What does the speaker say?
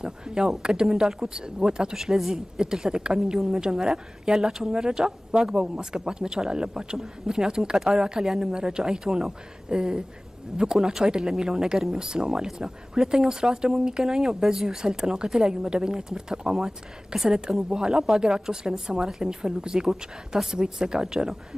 ነው። ያው ቅድም እንዳልኩት ወጣቶች ለዚህ እድል ተጠቃሚ እንዲሆኑ መጀመሪያ ያላቸውን መረጃ በአግባቡ ማስገባት መቻል አለባቸው። ምክንያቱም ቀጣሪው አካል ያንን መረጃ አይቶ ነው ብቁ ናቸው አይደለም የሚለውን ነገር የሚወስነው ማለት ነው። ሁለተኛው ስርዓት ደግሞ የሚገናኘው በዚሁ ሰልጥነው ከተለያዩ መደበኛ የትምህርት ተቋማት ከሰለጠኑ በኋላ በሀገራቸው ውስጥ ለመሰማራት ለሚፈልጉ ዜጎች ታስቦ የተዘጋጀ ነው።